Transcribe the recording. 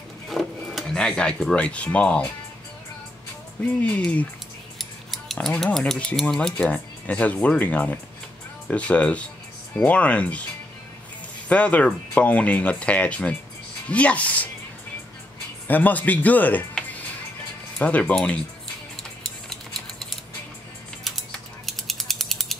And that guy could write small. Whee! I don't know, I never seen one like that. It has wording on it. It says, Warren's feather boning attachment. Yes! That must be good. Feather boning.